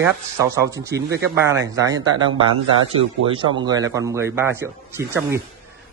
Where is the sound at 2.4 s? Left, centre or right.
Right.